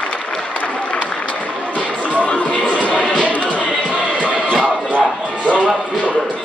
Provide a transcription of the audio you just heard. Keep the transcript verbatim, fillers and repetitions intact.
Now to bat, the left fielder.